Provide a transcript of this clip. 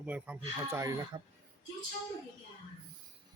ประเมินความพึงพอใจนะครับ ที่ช่องบริการ